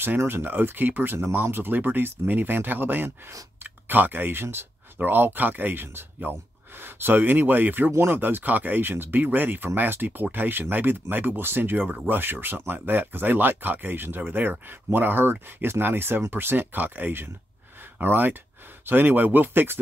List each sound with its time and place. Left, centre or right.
0.3 s speech: right
7.9 s speech: right
8.2 s speech: right